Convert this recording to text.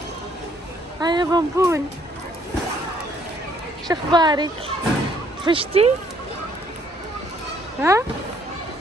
هيا بونبون، شو أخبارك؟ طفشتي؟ ها؟